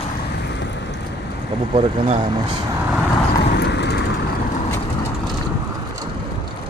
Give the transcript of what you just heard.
Або переконаємось.